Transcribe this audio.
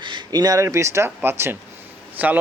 ইনারের পিসটা পাচ্ছেন।